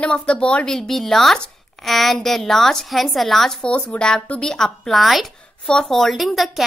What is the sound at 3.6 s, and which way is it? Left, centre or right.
Speech, left.